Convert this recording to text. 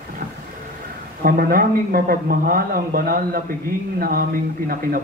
Ama naming mapagmahal, ang banal na piging na aming pinakinabangan.